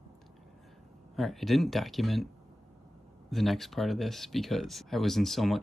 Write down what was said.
All right, I didn't document the next part of this because I was in so much